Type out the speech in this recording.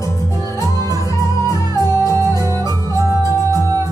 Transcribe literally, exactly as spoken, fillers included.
And let go.